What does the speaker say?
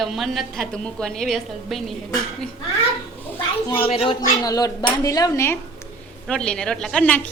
મન નથી થતું મૂકવાની, એવી અસલ બની છે. હું હવે રોટલીનો લોટ બાંધી લઉં ને રોટલીને રોટલા કરી નાખી.